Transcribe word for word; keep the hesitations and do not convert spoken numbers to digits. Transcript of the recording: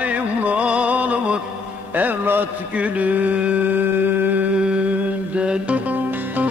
Oğlumun evlat gülünden.